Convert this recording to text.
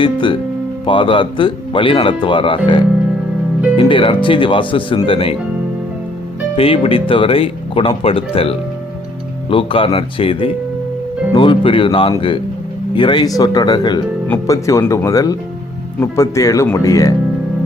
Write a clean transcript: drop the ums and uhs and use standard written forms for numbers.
குறித்து பாதுகாத்து வழி நடத்துவாராக. இன்றைய நற்செய்தி வாச சிந்தனை: பேய் பிடித்தவரை குணப்படுத்தல். லூக்கா நற்செய்தி நூல் பிரிவு 4, இறை சொற்றொடர்கள் 31 முதல் 37 முடிய.